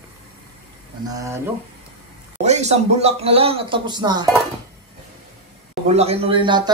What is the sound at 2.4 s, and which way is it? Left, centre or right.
Speech, right.